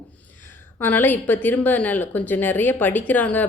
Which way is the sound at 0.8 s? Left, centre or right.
Centre.